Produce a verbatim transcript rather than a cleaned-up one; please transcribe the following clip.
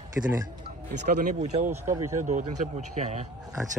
कितने? इसका तो नहीं पूछा, वो उसका पीछे दो दिन से पूछ के आए हैं। अच्छा।